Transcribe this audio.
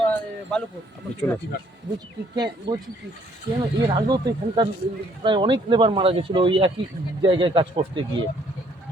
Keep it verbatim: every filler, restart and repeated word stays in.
বালুপুর। আপনি চলে আসুন। বলছি কি কে- বলছি কি কেন এর আগেও তো এখানকার প্রায় অনেক লেবার মারা গেছিলো ওই একই জায়গায় কাজ করতে গিয়ে।